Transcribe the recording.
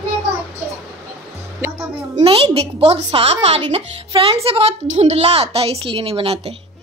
नहीं दिख, बहुत साफ आ रही ना, फ्रंट से बहुत धुंधला आता है इसलिए नहीं बनाते।